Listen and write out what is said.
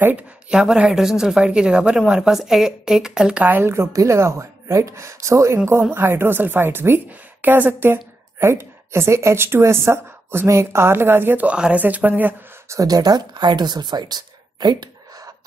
Right. यहाँ पर hydrogen sulphide की जगह पर हमारे पास एक अल्काइल ग्रुप भी लगा हुआ है, राइट। सो इनको हम हाइड्रोसल्फाइड्स भी कह सकते हैं, राइट। जैसे H2S था, उसमें एक R लगा दिया तो RSH बन गया, so that are hydrosulphides, right.